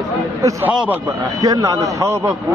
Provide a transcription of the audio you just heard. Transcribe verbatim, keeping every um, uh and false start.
أصحابك بقى، احكي لنا عن أصحابك.